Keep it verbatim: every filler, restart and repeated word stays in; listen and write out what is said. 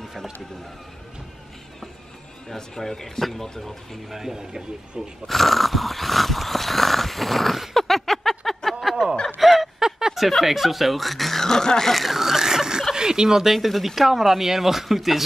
Liefhebbers die doen dat. Ja, zo kan je ook echt zien wat er, wat er van die wijn. Ja, ik heb hier bijvoorbeeld. Oh. Effects of zo. Iemand denkt ook dat die camera niet helemaal goed is.